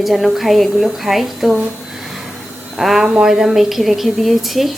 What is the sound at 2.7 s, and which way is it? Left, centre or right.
A woman's voice, centre.